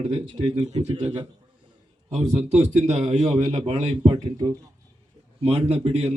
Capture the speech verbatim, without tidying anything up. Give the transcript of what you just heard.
ಮಾಡಿದೆ. ಸ್ಟೇಜ್ನಲ್ಲಿ ಕೂತಿದ್ದಾಗ ಅವರು ಸಂತೋಷದಿಂದ, ಅಯ್ಯೋ, ಅವೆಲ್ಲ ಭಾಳ ಇಂಪಾರ್ಟೆಂಟು, ಮಾಡೋಣ ಬಿಡಿ ಅನ್ನೋ.